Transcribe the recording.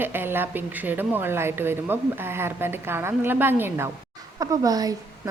എല്ലാ പിങ്ക് ഷെയ്ഡും മുകളിലായിട്ട് വരുമ്പം ഹെയർ ബാൻഡ് കാണാൻ നല്ല ഭംഗിയുണ്ടാവും. അപ്പോൾ ബൈ.